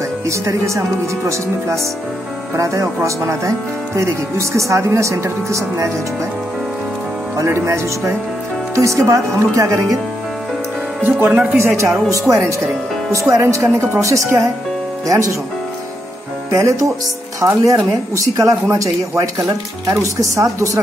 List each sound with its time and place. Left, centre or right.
0.3 s speech: right
7.4 s speech: right
11.0 s speech: right
16.4 s speech: right
20.3 s speech: right